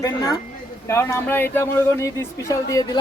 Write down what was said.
না, কারণ আমরা এটা মনে করেন ঈদ স্পেশাল দিয়ে দিলাম।